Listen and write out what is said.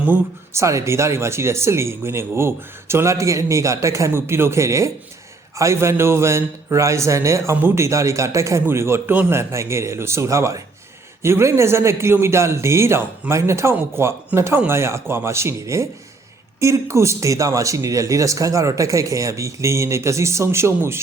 မူစတဲ့ဒေသတွေမှာရှိတဲ့စစ်လေယာဉ်ကွင်းတွေကိုဇွန်လ1ရက်နေ့ကတိုက်ခိုက်မှုပြုလုပ်ခဲ့တယ်။ Ivanovan, Ryazan နဲ့အမူဒေသတွေကတိုက်ခိုက်မှုတွေကိုတွန်းလှန်နိုင်ခဲ့တယ်လို့ဆိုထားပါတယ်။ယူကရိန်းနယ်စပ်နဲ့ကီလိုမီတာ4000မိုင်2000အကွာ2500အကွာမှာရှိနေတယ်။ Irkutsk ဒေသမှာရှိနေတဲ့လေတပ်စခန်းကတော့တိုက်ခိုက်ခံရပြီးလေယာဉ်တွေပျက်စီးဆုံးရှုံးမှု